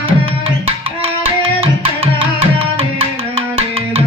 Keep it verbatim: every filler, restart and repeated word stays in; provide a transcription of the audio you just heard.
நானே நானே நானே.